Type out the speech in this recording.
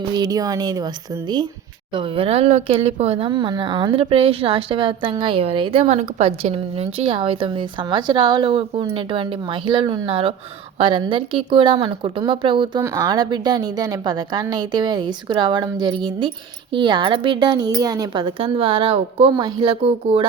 Video అనేది వస్తుంది. వివరాల్లోకి వెళ్ళిపోదాం. మన ఆంధ్రప్రదేశ్ రాష్ట్ర వ్యాప్తంగా ఎవరైతే మనకు 18 నుంచి 59 సంవత్సరాల లోపు ఉన్నటువంటి మహిళలు ఉన్నారో వారందరికీ కూడా మన కుటుంబ ప్రభుత్వం ఆడబిడ్డ నిధి అనే పథకాన్ని అయితే తీసుకురావడం జరిగింది. ఈ ఆడబిడ్డ నిధి అనే పథకం ద్వారా ఒక్కో మహిళకు కూడా.